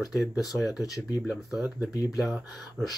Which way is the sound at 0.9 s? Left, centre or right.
Left.